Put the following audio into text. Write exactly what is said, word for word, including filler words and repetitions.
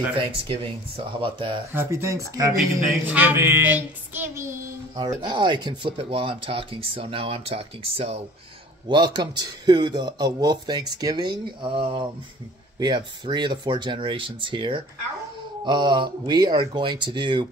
Thanksgiving. So how about that? Happy Thanksgiving. Happy Thanksgiving. Happy Thanksgiving. All right, now I can flip it while I'm talking. So now I'm talking. So welcome to the a Wolf Thanksgiving. Um, we have three of the four generations here. Uh, we are going to do